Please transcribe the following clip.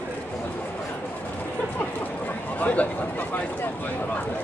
そうだよ。高いと考えたら。